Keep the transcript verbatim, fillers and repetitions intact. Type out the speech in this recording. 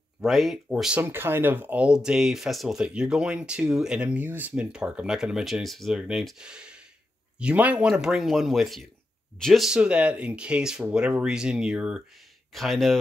right? Or some kind of all-day festival thing. You're going to an amusement park. I'm not gonna mention any specific names. You might wanna bring one with you, just so that in case for whatever reason you're kind of